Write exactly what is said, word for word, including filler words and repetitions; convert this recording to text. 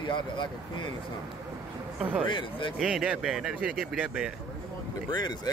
Out like a can or something. The bread is excellent. It ain't that bad. That shit can't be that bad. The bread is